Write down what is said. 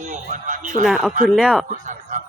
พู้นน่ะ เอาขึ้นแล้ว